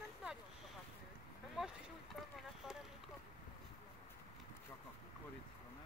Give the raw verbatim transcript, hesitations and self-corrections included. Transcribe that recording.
Nagyon sokat nőtt. Meg most is úgy fönn van a para, mint a kukorica. Csak a kukorica nem.